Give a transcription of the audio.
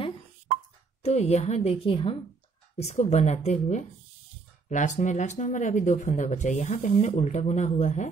तो यहाँ देखिए हम इसको बनाते हुए लास्ट में हमारा अभी 2 फंदा बचा है। यहाँ पे हमने उल्टा बुना हुआ है।